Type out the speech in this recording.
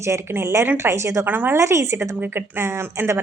വിചാരിക്കണം. എല്ലാവരും ട്രൈ ചെയ്ത് നോക്കണം. വളരെ ഈസി ആയിട്ട് നമുക്ക് എന്താ പറയുക.